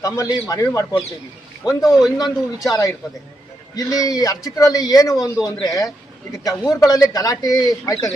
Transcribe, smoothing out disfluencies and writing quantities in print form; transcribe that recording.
ತಮ್ಮಲ್ಲಿ ಮನವಿ ಮಾಡ್ಕೊಳ್ತೀವಿ. ಇನ್ನೊಂದು ವಿಚಾರ ಇರ್ತದೆ. ಇಲ್ಲಿ ಅರ್ಚಕರಲ್ಲಿ ಏನು ಒಂದು ಅಂದರೆ, ಈಗ ಊರುಗಳಲ್ಲಿ ಗಲಾಟೆ ಆಯ್ತದೆ.